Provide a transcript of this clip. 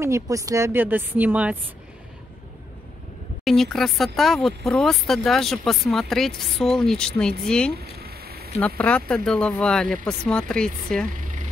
После обеда снимать. Не красота, вот просто даже посмотреть в солнечный день на Прато де ла Вале. Посмотрите.